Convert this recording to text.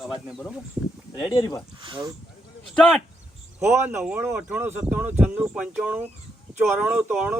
અવાજ ને બરોબર. રેડી હરીભા? સ્ટાર્ટ. 100, 99, 98, 97, 96, 95, 94, 93.